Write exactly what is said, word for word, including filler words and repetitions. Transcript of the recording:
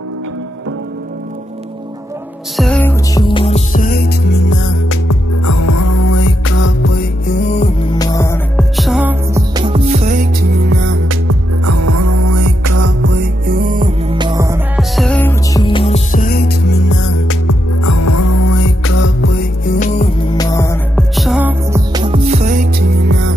Say what you wanna say to me now. I wanna wake up with you in the morning. Show me there's nothing fake to me now. I wanna wake up with you in the morning. Say what you wanna say to me now. I wanna wake up with you in the morning. Show me there's nothing fake to me now.